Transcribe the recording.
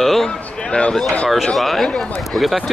So, now that the cars are by, we'll get back to